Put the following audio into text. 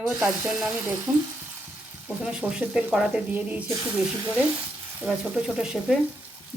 তার জন্য আমি দেখুন প্রথমে সর্ষের তেল কড়াতে দিয়ে দিয়েছি একটু বেশি করে। এবার ছোটো ছোটো শেপে।